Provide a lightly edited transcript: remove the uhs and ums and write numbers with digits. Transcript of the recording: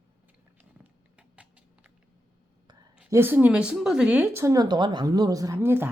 예수님의 신부들이 1000년 동안 왕노릇을 합니다.